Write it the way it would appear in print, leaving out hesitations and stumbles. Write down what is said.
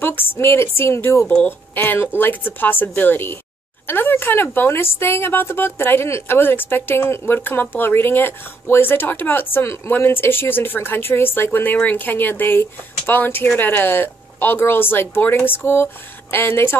Books made it seem doable and like it's a possibility. Another kind of bonus thing about the book that I wasn't expecting would come up while reading it was they talked about some women's issues in different countries. Like when they were in Kenya, they volunteered at a all-girls like boarding school, and they talked